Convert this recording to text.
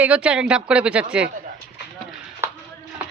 এগোচ্ছে, এক এক ধাপ করে পেঁচাচ্ছে।